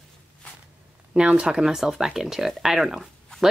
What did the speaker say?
Now I'm talking myself back into it. I don't know.